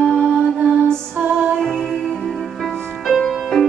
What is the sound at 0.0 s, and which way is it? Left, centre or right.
Music, centre.